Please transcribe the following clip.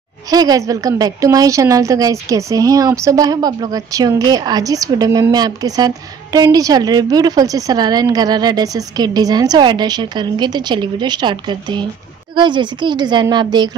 Hey guys, welcome back to my channel. तो guys कैसे हैं आप सब? I hope आप लोग अच्छे होंगे। आज इस वीडियो में मैं आपके साथ ट्रेंडी चल रहे ब्यूटीफुल से सरारा एंड गरारा ड्रेसेस के डिज़ाइन और आइडिया शेयर करूंगी। तो चलिए वीडियो स्टार्ट करते हैं। तो गाइस जैसे कि इस डिज़ाइन में आप देख